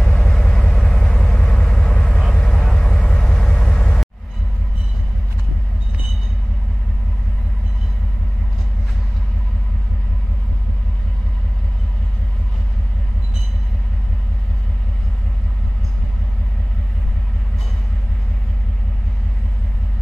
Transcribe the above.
(no speech)